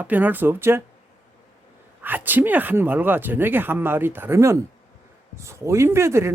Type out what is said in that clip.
답변할 수 없지? 아침에 한 말과 저녁에 한 말이 다르면 소인배들이.